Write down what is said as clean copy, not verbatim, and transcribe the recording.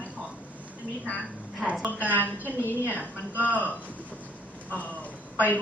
หอมใช่ไหมคะ ค่ะ โครงการเช่นนี้เนี่ยมันก็ ไป